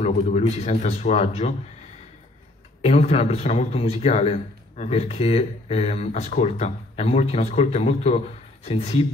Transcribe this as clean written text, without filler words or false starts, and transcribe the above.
Luogo dove lui si sente a suo agio. E inoltre è una persona molto musicale, perché ascolta, è molto in ascolto, è molto sensibile.